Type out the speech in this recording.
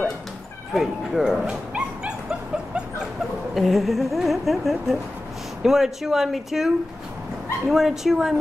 Pretty girl. You want to chew on me too? You want to chew on